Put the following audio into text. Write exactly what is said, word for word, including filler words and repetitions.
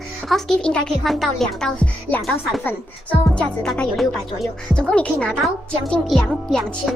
House gift 应该可以换到两到两到三份，so 价值大概有六百左右，总共你可以拿到将近两两千。